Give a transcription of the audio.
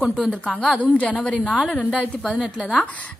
கொண்டு வந்திருக்காங்க. அதுவும் ஜனவரி 4, 2018 தான்.